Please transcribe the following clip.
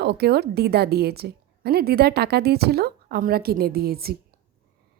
ওকে ওর দিদা দিয়েছে, মানে দিদা টাকা দিয়েছিল, আমরা কিনে দিয়েছি।